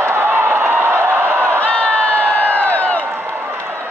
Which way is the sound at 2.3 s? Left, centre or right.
Left.